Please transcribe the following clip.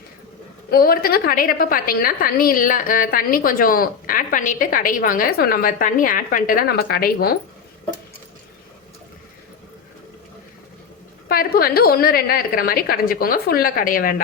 ஒவ்வொருத்தங்க கடையிறப்ப பார்த்தீங்கன்னா தண்ணி இல்லை, தண்ணி கொஞ்சம் ஆட் பண்ணிவிட்டு கடைவாங்க. ஸோ நம்ம தண்ணி ஆட் பண்ணிட்டு தான் நம்ம கடைவோம். பருப்பு வந்து 1 2 இருக்கிற மாதிரி கடைஞ்சிக்கோங்க, ஃபுல்லாக கடைய வேண்டாம்.